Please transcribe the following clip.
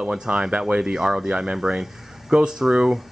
At one time, that way the RODI membrane goes through.